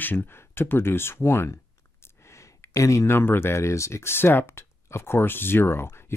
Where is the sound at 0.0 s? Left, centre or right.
Left.